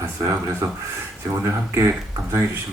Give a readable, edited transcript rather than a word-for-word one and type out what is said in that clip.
같았어요. 그래서 지금 오늘 함께 감상해 주신.